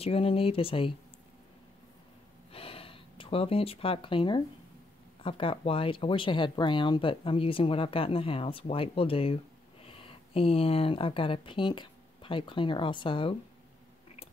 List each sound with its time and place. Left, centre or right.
0.0 s speech: left
2.5 s a sound: left
5.2 s speech: left